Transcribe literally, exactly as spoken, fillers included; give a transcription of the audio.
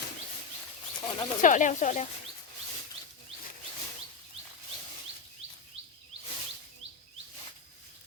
พอแล้ว เสาะแล้วเสาะแล้ว